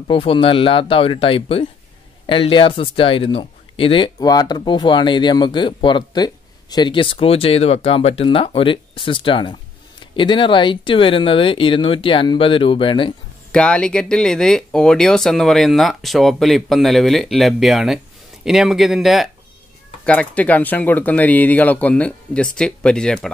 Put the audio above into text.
Proof ഒന്നും അല്ലാത്ത ഒരു type LDR system ആയിരുന്നു. ഇത് വാട്ടർ പ്രൂഫാണ്. ഇത് നമുക്ക് പുറത്ത് ശരിക്കും സ്ക്രൂ ചെയ്ത് വെക്കാൻ പറ്റുന്ന ഒരു സിസ്റ്റമാണ്. ഇതിന് റേറ്റ് വരുന്നത് 250 രൂപയാണ്. കാലിക്കറ്റിൽ ഇത് ഓഡിയോസ് എന്ന് പറയുന്ന ഷോപ്പിൽ ഇപ്പം നിലവിൽ ലഭ്യമാണ്. ഇനി നമുക്കിതിന്റെ കറക്റ്റ് കണക്ഷൻ കൊടുക്കുന്ന രീതികളൊക്കെ ഒന്ന് ജസ്റ്റ് പരിചയപ്പെടാം.